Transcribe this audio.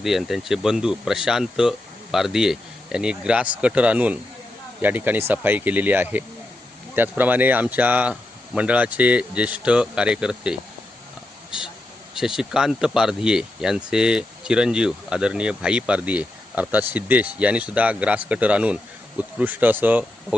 आणि त्यांचे बंधू प्रशांत पारधिये यांनी ग्रास कटर आणून या ठिकाणी सफाई केलेली आहे. त्याचप्रमाणे आमच्या मंडळाचे ज्येष्ठ कार्यकर्ते शशिकांत पारधिये यांचे चिरंजीव आदरणीय भाई पारधिये अर्थात सिद्धेश यांनीसुद्धा ग्रास कटर आणून उत्कृष्ट असं.